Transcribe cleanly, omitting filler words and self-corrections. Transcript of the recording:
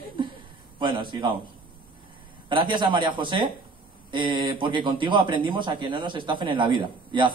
Bueno, sigamos. Gracias a María José, porque contigo aprendimos a que no nos estafen en la vida y a